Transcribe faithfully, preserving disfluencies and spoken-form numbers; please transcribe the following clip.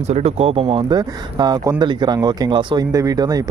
சொல்லிட்டு கோபமாக வந்து கொந்தளிக்கிறாங்க, ஓகேங்களா. ஸோ இந்த வீடியோ தான் இப்போ.